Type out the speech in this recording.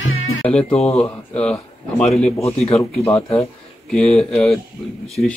पहले तो हमारे लिए बहुत ही गर्व की बात है कि श्री।